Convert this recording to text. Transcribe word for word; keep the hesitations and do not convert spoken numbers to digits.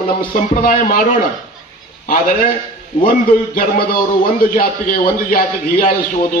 ನಮ್ಮ ಸಂಪ್ರದಾಯ ಮಾಡೋಣ, ಆದರೆ ಒಂದು ಧರ್ಮದವರು ಒಂದು ಜಾತಿಗೆ ಒಂದು ಜಾತಿಗೆ ಹೀಯಾಳಿಸುವುದು.